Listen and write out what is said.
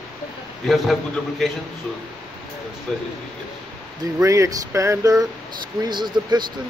You have to have good lubrication, so it can slide easily, yes. The ring expander squeezes the piston?